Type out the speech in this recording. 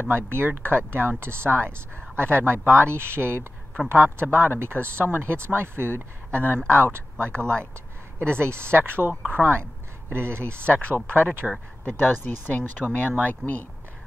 My beard cut down to size. I've had my body shaved from top to bottom because someone hits my food and then I'm out like a light. It is a sexual crime. It is a sexual predator that does these things to a man like me.